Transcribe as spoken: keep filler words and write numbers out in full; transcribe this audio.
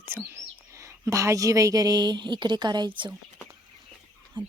भाजी वगैरे इकडे करायचो.